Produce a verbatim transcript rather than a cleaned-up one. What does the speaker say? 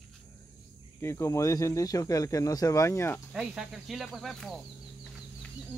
Y como dice el dicho, que el que no se baña. Ey, saca el chile pues, Pepo.